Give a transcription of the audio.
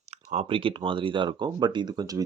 ஆப்ரிகேட் மாதிரி தான் இருக்கும். பட் இது கொஞ்சம்.